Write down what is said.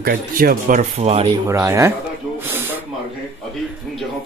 गजब बर्फबारी हो रहा है। जो संपर्क मार्ग है अभी उन जगहों।